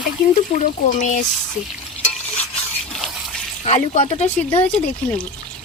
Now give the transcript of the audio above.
এটা কিন্তু পুরো কমে এসছে। আলু কতটা সিদ্ধ হয়েছে দেখে নেব।